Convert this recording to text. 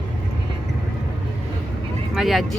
माझी आजी.